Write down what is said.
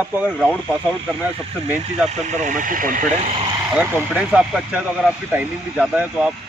आपको अगर ground pass out करना है, सबसे मेन चीज़ आपके अंदर होना चाहिए कॉन्फिडेंस। अगर कॉन्फिडेंस आपका अच्छा है तो अगर आपकी टाइमिंग भी ज़्यादा है तो आप।